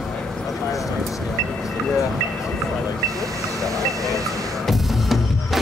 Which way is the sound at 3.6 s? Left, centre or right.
Right.